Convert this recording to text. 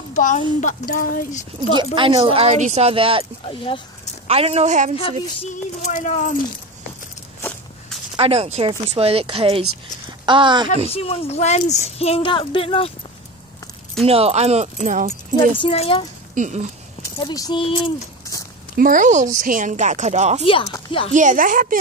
Barn dies. Yeah, I know. I already saw that. Yeah. I don't know what happens to the. Have you seen when, I don't care if you spoil it, because, have you seen when Glenn's hand got bitten off? No, no. You haven't seen that yet? Mm-mm. Have you seen Merle's hand got cut off? Yeah. Yeah, that happened.